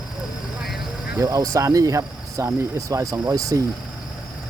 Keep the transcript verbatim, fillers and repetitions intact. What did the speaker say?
เดี๋ยวเอาซานี่ครับซานี่ เอส วาย สองร้อยสี่